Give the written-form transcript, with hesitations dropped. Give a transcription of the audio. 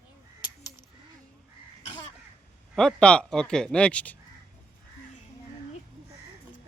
టా. Okay, next.